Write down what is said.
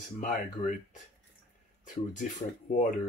Migrate through different waters.